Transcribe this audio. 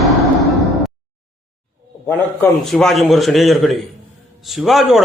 வணக்கம் சிவாஜி முரசு நேயர்களே. சிவாஜியோட